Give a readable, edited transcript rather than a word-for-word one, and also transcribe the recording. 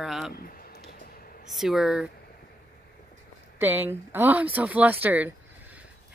Sewer thing. Oh, I'm so flustered.